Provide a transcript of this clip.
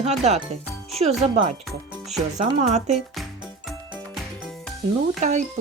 Гадати, що за батько, що за мати. Ну, та й.